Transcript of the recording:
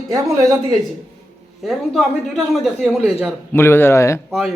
এখন লেজার দিকে গেছি। এখন তো আমি 2টার সময় দেখছি এমন লেজার। মৌলভীবাজার আয়। হয়।